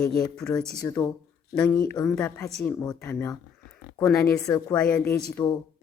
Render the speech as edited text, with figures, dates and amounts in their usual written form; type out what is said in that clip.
내게 부르짖어도 능히 응답하지 못하며 고난에서 구하여 내지도